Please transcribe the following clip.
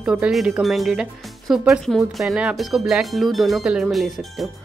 Totally recommended है। Super smooth pen है, आप इसको ब्लैक ब्लू दोनों कलर में ले सकते हो।